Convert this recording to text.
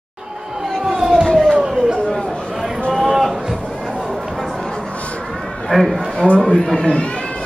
Hey, oi, oi.